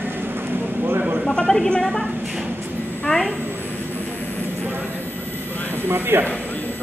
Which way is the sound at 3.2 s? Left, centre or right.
Right.